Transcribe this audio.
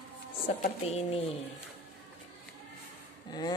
Seperti ini. Nah.